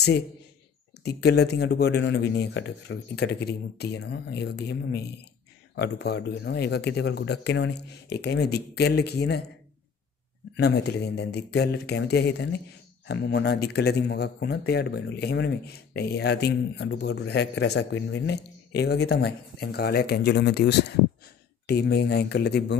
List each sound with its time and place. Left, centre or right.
1.0 s a man's voice: left
10.5 s a man's voice: left